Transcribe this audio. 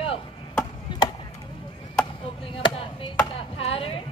Go. Opening up that face, that pattern.